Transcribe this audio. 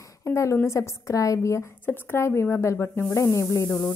എന്തായാലും ഒന്ന് സബ്സ്ക്രൈബ് ചെയ്യുക. സബ്സ്ക്രൈബ് ചെയ്യുമ്പോൾ ബെൽ ബട്ടണും കൂടെ എനേബിൾ ചെയ്തോളൂ.